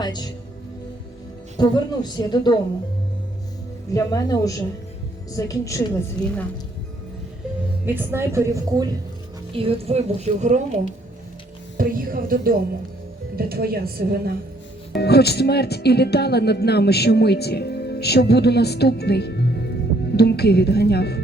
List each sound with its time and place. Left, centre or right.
0.0 s speech: centre
1.5 s speech: centre
3.9 s speech: centre
7.9 s a woman's voice: centre
9.5 s a woman's voice: right
11.8 s a woman's voice: right
14.9 s speech: left